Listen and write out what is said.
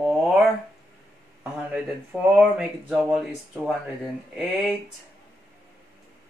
4, 104, make it double is 208.